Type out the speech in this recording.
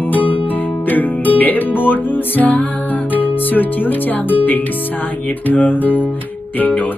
Từng đêm buốt giá xưa chiếu trăng tình xa nhịp thở, tình độ.